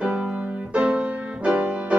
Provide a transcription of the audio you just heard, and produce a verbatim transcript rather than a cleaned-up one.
(no speech)